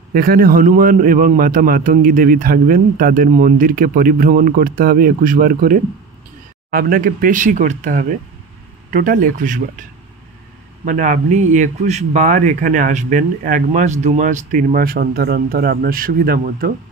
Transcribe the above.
এখানে হনুমান এবং মাতা মাতঙ্গী দেবী থাকবেন। তাদের মন্দিরকে পরিভ্রমণ করতে হবে 21 বার করে। আপনাকে পেশি করতে হবে টোটাল 21 বার। মানে আপনি 21 বার এখানে আসবেন, 1 মাস, 2 মাস, 3 মাস অন্তর অন্তর আপনার সুবিধা মতো।